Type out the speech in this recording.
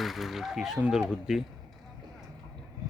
কি সুন্দর বুদ্ধি।